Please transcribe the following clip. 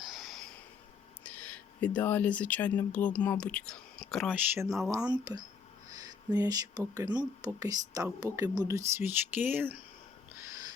В ідеалі, звичайно, було б, мабуть, краще на лампи. Ну, я ще поки, ну, поки так, поки будуть свічки.